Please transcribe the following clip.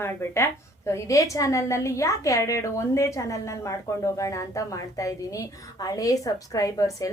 ಮಾಡಿಬಿಟ್ಟೆ. ಸೊ ಇದೇ ಚಾನಲ್ನಲ್ಲಿ ಯಾಕೆ ಎರಡೆರಡು, ಒಂದೇ ಚಾನಲ್ನಲ್ಲಿ ಮಾಡ್ಕೊಂಡು ಹೋಗೋಣ ಅಂತ ಮಾಡ್ತಾ ಇದ್ದೀನಿ. ಹಳೇ ಸಬ್ಸ್ಕ್ರೈಬರ್ಸ್.